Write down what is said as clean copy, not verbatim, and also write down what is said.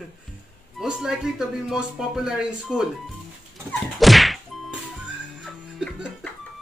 Most likely to be most popular in school.